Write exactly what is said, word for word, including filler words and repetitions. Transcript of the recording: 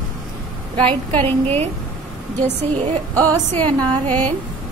Right करेंगे। जैसे ये अ से अनार है।